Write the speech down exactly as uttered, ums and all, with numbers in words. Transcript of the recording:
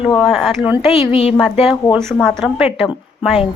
అట్లుంటే ఇవి మధ్య హోల్స్ మాత్రం పెట్టాం మా ఇంట్లో.